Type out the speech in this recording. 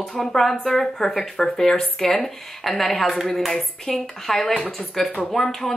Tone bronzer, perfect for fair skin. And then it has a really nice pink highlight, which is good for warm tones.